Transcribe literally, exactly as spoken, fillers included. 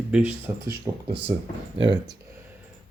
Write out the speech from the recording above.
beş satış noktası. Evet.